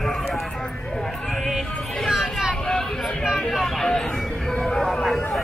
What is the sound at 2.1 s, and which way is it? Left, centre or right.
Vehicle, centre.